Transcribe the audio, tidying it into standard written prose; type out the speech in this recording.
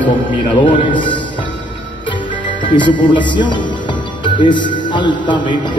Con miradores, y su población es altamente.